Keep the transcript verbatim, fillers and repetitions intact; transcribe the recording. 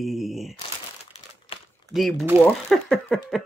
Des bois.